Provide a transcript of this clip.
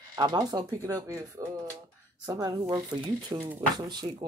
I'm also picking up if somebody who worked for YouTube or some shit going.